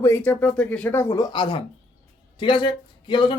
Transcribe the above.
এই চ্যাপ্টার থেকে, সেটা হলো আধান। ঠিক আছে, কি আলোচনা?